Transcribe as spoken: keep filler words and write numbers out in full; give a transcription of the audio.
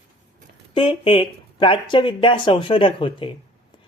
ते एक प्राच्यविद्या संशोधक होते.